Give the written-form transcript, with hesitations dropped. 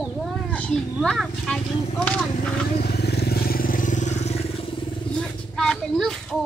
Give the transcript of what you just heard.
ฉีกมากกลายเป็นก้อนเลย กลายเป็นลูกอ